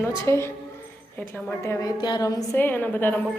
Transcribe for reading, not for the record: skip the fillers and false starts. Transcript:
છે, એટલા માટે હવે ત્યાં રમશે. એના બધા રમકડા.